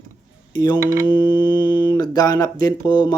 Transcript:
Yung naghanap din po.